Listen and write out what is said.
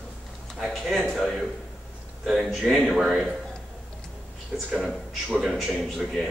I can tell you that in January, we're gonna change the game.